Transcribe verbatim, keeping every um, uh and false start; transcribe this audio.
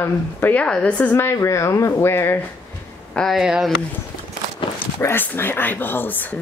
Um, but yeah, this is my room where I um, rest my eyeballs.